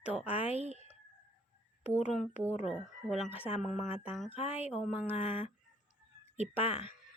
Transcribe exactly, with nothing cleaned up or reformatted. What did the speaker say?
Ito ay purong-puro, walang kasamang mga tangkay o mga ipa.